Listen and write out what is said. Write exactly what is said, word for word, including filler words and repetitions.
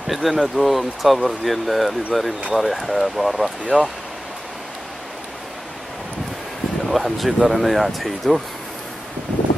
إذا هادو المقابر ديال اللي دايرين بالضريح بوعراقيه. كان واحد الجدار هنايا عاد حيدوه.